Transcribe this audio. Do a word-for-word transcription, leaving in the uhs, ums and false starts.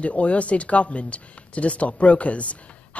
The Oyo State government to the stockbrokers.